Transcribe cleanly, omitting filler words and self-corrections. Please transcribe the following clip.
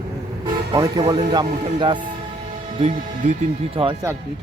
অনেকে বলেন রামবুটান গাছ 2-3 ফিট হয়, 4 ফিট।